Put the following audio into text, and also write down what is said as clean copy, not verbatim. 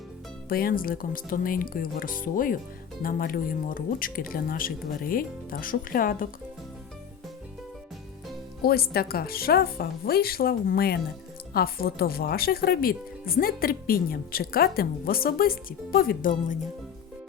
Пензликом з тоненькою ворсою намалюємо ручки для наших дверей та шухлядок. Ось така шафа вийшла в мене, а фото ваших робіт з нетерпінням чекатиму в особисті повідомлення.